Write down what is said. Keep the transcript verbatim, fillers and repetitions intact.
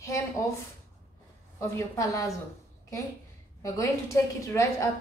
Hem off of your palazzo. Okay, we're going to take it right up.